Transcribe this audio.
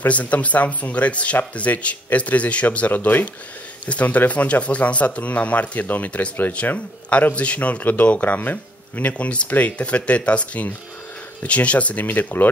Prezentăm Samsung Rex 70 S3802. Este un telefon ce a fost lansat în luna martie 2013. Are 89,2 grame, vine cu un display TFT touchscreen de 56.000 de culori.